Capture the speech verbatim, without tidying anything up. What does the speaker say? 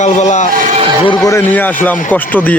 সকালবেলা জোর করে নিয়ে আসলাম কষ্ট দিয়ে।